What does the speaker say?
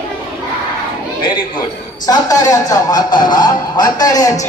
Very good. साताऱ्याचा म्हातारा, म्हाताऱ्याची.